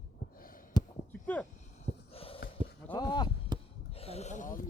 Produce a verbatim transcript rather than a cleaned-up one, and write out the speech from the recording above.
Çıktı. Aa. Abi.